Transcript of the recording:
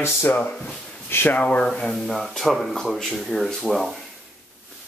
Nice shower and tub enclosure here as well.